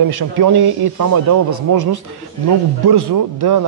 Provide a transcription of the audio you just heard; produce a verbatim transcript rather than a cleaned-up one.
Шампиони и това му е дало възможност много бързо да